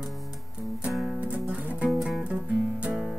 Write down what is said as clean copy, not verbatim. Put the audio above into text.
(no speech)